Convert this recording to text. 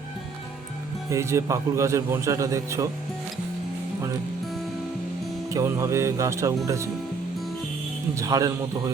এই যে পাকুড় গাছের বনসাইটা দেখছো, মানে কেমনভাবে গাছটা উঠেছে, ঝাড়ের মতো হয়ে।